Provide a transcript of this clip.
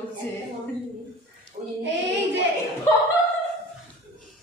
এই যে।